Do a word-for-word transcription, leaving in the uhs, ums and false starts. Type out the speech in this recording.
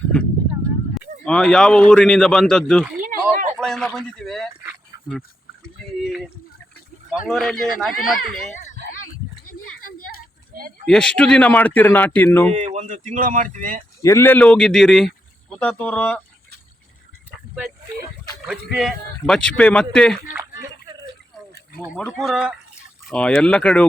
ಆ, ಯಾವ ಊರಿನಿಂದ ಬಂದದ್ದು? ನಾವು ಕೊಪ್ಪಳದಿಂದ ಬಂದಿದ್ದೀವಿ. ಇಲ್ಲಿ ಮಂಗಳೂರಲ್ಲಿ ನಾಟಿ ಮಾಡ್ತೀವಿ. ಎಷ್ಟು ದಿನ ಮಾಡ್ತೀರಿ ನಾಟಿ ಇನ್ನು? ಇಲ್ಲಿ ಒಂದು ತಿಂಗಳ ಮಾಡ್ತೀವಿ. ಎಲ್ಲೆಲ್ಲಿ ಹೋಗಿದ್ದೀರಿ? ಕುತತೂರು, ಬಜ್ಪೆ. ಬಚ್ಪೆ, ಮತ್ತೆ? ಮ- ಮಡ್ಕೂರು. ಆ, ಎಲ್ಲ ಕಡೆ.